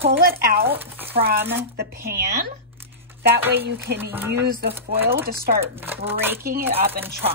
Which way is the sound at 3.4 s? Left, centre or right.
Centre.